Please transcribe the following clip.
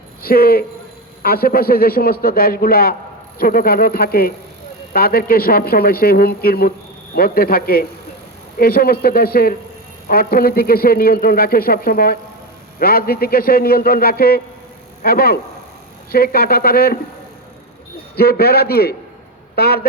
সে আশেপাশে যে সমস্ত দেশগুলা ছোটোখাটো থাকে তাদেরকে সব সময় সেই হুমকির মধ্যে থাকে। এই সমস্ত দেশের অর্থনীতিকে সে নিয়ন্ত্রণ রাখে সব সময়, রাজনীতিকে সে নিয়ন্ত্রণ রাখে এবং সেই কাঁটাতারের যে বেড়া দিয়ে তার।